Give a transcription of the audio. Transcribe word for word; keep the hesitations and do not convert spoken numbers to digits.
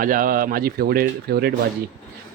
माझ्या माझी favourite favourite भाजी.